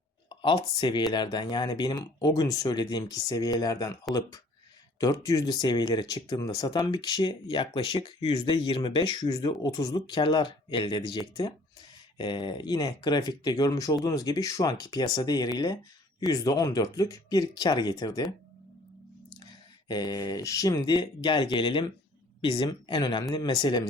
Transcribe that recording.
Alt seviyelerden, yani benim o gün söylediğim ki seviyelerden alıp 400'lü seviyelere çıktığında satan bir kişi yaklaşık %25, %30'luk karlar elde edecekti. Yine grafikte görmüş olduğunuz gibi şu anki piyasa değeriyle %14'lük bir kar getirdi. Şimdi gel gelelim bizim en önemli meselemize.